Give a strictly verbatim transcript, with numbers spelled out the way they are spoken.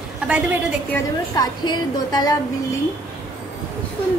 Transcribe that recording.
R by the এটা দেখতে পাচ্ছি কাঠের দোতলা বিল্ডিং, সুন্দর।